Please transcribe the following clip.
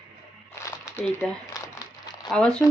এইটা আওয়াজ।